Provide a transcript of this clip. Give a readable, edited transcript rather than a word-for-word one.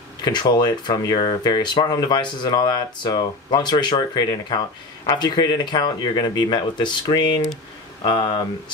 control it from your various smart home devices and all that. So long story short, create an account. After you create an account, you're going to be met with this screen.